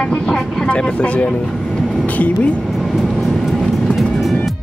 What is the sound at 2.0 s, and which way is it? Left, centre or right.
Speech, left.